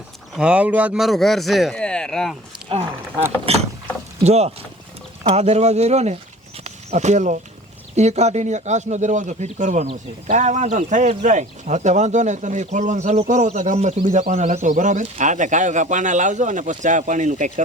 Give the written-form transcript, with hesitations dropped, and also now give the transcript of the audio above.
હા, આવડું આજ મારું ઘર છે. એ રામ. જો આ દરવાજો રહ્યો ને, આ પેલો, એ કાઢીને એક કાચનો દરવાજો ફિટ કરવાનો છે. કાંઈ વાંધો ને, થઈ જ જાય. હા, તે વાંધો ને, તમે એ ખોલવાનું ચાલુ કરો તો ગામમાંથી બીજા પાના લેતો, બરાબર? હા, તો કાયો કા પાના લાવજો અને પછી ચા પાણીનું કંઈક.